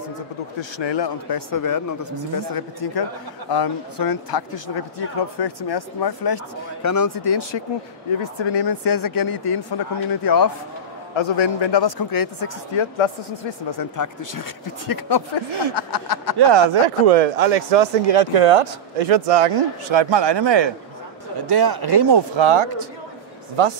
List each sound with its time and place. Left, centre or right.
0.6 s speech: left
7.2 s speech: left
8.6 s speech: left
11.1 s speech: left
12.7 s speech: left
13.7 s speech: left
16.3 s speech: right
17.1 s speech: right